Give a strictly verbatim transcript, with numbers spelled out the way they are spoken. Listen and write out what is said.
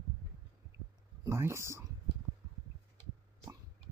Nice.